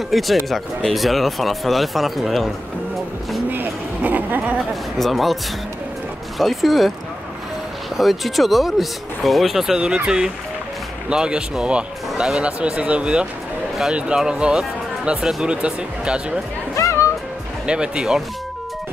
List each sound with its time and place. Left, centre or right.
0.1 s speech: centre
3.4 s a sound: right
4.9 s speech: centre
8.0 s speech: centre
9.8 s speech: right
16.7 s music: left
17.6 s speech: centre